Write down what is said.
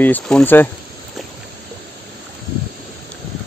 Spoon से।